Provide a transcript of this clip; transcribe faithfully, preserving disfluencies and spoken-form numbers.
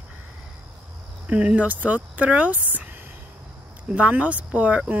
Nosotros vamos por un.